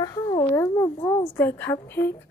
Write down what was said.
Oh, that's my balls, that cupcake.